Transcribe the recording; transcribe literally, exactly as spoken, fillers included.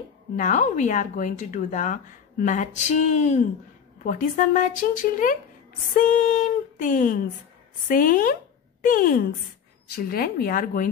Now we are going to do the matching. What is the matching, children? Same things. Same things. Children, we are going